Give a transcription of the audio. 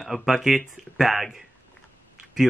A bucket bag.